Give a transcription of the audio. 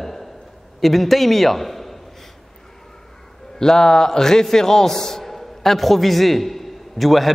Ibn Taymiyyah, la référence improvisée du.